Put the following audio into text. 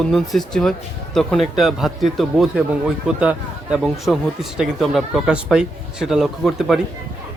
বন্ধন সৃষ্টি হয়, তখন একটা ভ্রাতৃত্ববোধ এবং ঐক্যতা এবং সংহতি সেটা কিন্তু আমরা প্রকাশ পাই, সেটা লক্ষ্য করতে পারি।